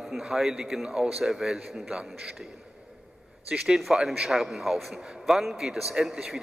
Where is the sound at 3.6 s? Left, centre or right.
Centre.